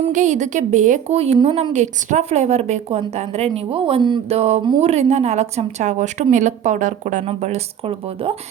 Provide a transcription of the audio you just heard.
ನಿಮಗೆ ಇದಕ್ಕೆ ಬೇಕು, ಇನ್ನೂ ನಮಗೆ ಎಕ್ಸ್ಟ್ರಾ ಫ್ಲೇವರ್ ಬೇಕು ಅಂತ ಅಂದರೆ ನೀವು ಒಂದು 3ರಿಂದ 4 ಚಮಚ ಆಗುವಷ್ಟು ಮಿಲ್ಕ್ ಪೌಡರ್ ಕೂಡ ಬಳಸ್ಕೊಳ್ಬೋದು.